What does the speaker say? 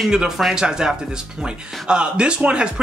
The franchise after this point. This one has pretty